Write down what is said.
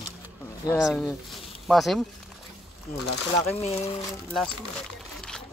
Yan. Masim? Wala. Sa laki may last mo.